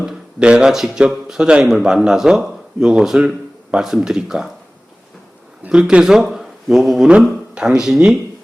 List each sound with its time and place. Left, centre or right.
0.0 s speech: centre
5.6 s speech: centre